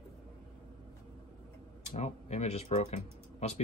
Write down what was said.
Oh, image is broken. Must be